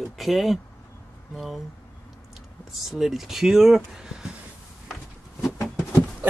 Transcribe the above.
Okay, now let's let it cure.